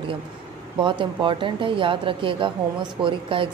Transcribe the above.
बहुत इंपॉर्टेंट है, याद रखिएगा। होमोस्पोरिक का।